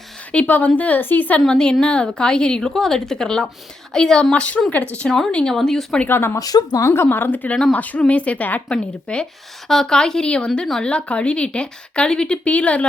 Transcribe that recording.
இப்போ வந்து சீசன் வந்து என்ன காய்கறிகளுக்கோ அதை எடுத்துக்கிறலாம். இதை மஷ்ரூம் கிடச்சிச்சினாலும் நீங்கள் வந்து யூஸ் பண்ணிக்கலாம். நான் மஷ்ரூம் வாங்க மறந்துட்டு, இல்லைன்னா மஷ்ரூமே சேர்த்து ஆட் பண்ணியிருப்பேன். காய்கறியை வந்து நல்லா கழுவிட்டேன். கழுவிட்டு பீலரில்.